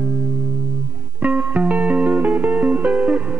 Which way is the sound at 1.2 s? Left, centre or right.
Centre.